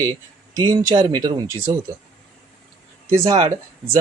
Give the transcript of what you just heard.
3-4 metre उंचीचं होतं. ते झाड.